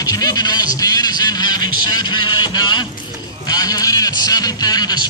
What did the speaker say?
What you need to know is Dan is in having surgery right now. He went in at 7:30 this